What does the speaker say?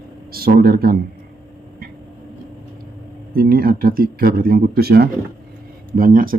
Solderkan. Ini ada 3 berarti yang putus ya. Banyak.